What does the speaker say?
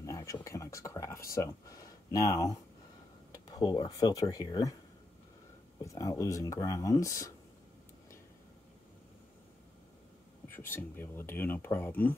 Actual Chemex carafe. So now to pull our filter here without losing grounds, which we seem to be able to do, no problem.